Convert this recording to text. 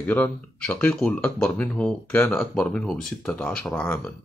تاجرا. شقيقه الأكبر منه كان أكبر منه ب16 عاما.